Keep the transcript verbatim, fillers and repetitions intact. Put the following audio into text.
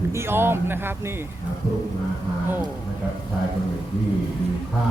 อีออมนะครับนี่ ปรุงอาหารนะครับชายคนหนึ่งที่มีค่า